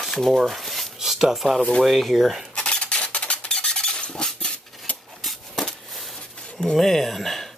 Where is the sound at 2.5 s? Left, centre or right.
Centre.